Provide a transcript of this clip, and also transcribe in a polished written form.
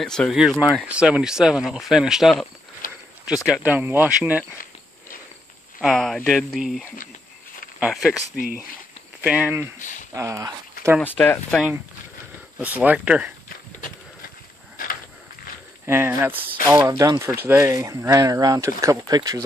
So here's my 77 all finished up. Just got done washing it. I fixed the fan thermostat thing, the selector, and that's all I've done for today. And ran it around, took a couple pictures.